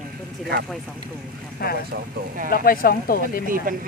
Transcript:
เพิ่นสิล็อกไว้สองตัวค่ะ ล็อกไว้สองตัว ล็อกไว้สองตัว ตีปัญ